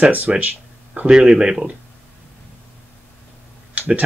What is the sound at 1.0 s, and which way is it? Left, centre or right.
Speech, centre.